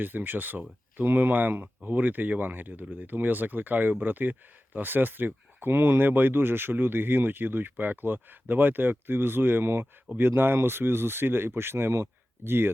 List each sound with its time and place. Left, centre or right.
0.0 s speech: right